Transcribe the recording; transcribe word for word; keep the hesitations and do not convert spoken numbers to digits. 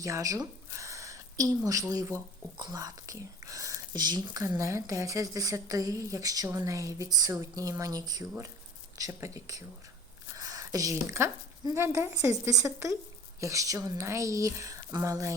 Макіяжу і, можливо, укладки. Жінка не десять з десяти, якщо у неї відсутній манікюр чи педикюр. Жінка не десять з десяти, якщо у неї маленький.